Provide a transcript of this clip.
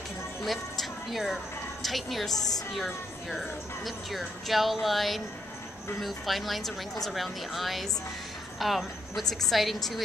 Can lift your, tighten your lift your jowline, remove fine lines and wrinkles around the eyes. What's exciting too